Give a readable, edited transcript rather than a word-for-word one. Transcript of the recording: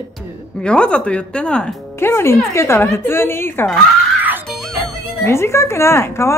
いや、わざと言ってない。ケロリンつけたら普通にいいから。短くない。かわ